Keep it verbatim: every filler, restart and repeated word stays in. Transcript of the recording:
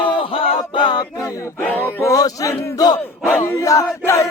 মহাপাপী ভব সিন্ধু হইয়া।